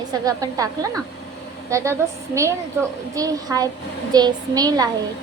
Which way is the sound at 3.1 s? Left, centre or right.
Centre.